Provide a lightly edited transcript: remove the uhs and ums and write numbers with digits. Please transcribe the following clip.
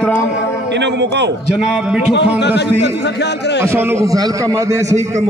احترام انہاں کوں مکاؤ۔ جناب مٹھو خان دستی، اساں انہاں کوں welcome آہدے ہیں سئیں۔